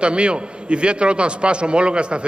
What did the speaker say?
Ταμείο, ιδιαίτερα όταν σπάς ομόλογα σταθερής.